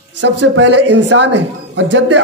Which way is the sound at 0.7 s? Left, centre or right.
Right.